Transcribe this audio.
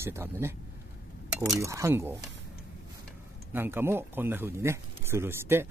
してたんでね、こういう飯盒なんかもこんな風にね、吊るして。